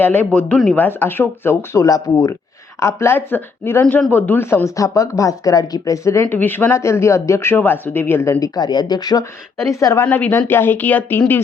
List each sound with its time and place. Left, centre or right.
0.0 s speech: left
1.8 s speech: left
2.8 s speech: left
6.2 s speech: left
6.7 s speech: left
8.3 s speech: left
10.0 s speech: left